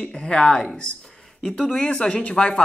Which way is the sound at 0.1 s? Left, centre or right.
Centre.